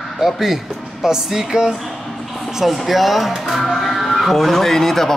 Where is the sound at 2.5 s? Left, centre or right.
Centre.